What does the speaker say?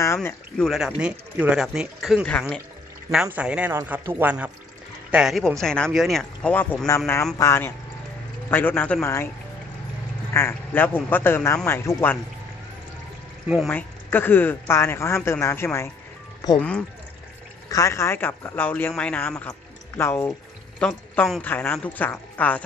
น้ำเนี่ยอยู่ระดับนี้อยู่ระดับนี้ครึ่งถังเนี่ยน้ำใสแน่นอนครับทุกวันครับ แต่ที่ผมใส่น้ำเยอะเนี่ยเพราะว่าผมนำน้ำปลาเนี่ย ไปรดน้ำต้นไม้ แล้วผมก็เติมน้ำใหม่ทุกวัน งงไหมก็คือปลาเนี่ยเขาห้ามเติมน้ำใช่ไหม ผม คล้ายๆกับเราเลี้ยงไม้น้ำอะครับเรา ต้องถ่ายน้ำทุก